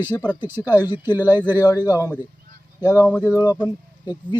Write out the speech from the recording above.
कृषी प्रात्यक्षिक आयोजित केलेलं आहे जरेवाडी गावामध्ये. या गावामध्ये जवळ आपण एक 20.